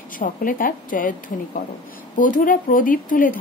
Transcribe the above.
সকলে তার জয়ধ্বনি করো। বধূরা প্রদীপ তুলে।